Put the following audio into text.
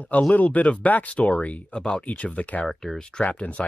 A little bit of backstory about each of the characters trapped inside.